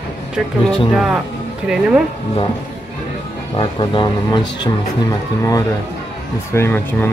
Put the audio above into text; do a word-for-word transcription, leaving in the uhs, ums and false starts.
Čekamo da krenemo. Da. Tako da ono, moći ćemo snimati more i sve, imat ćemo.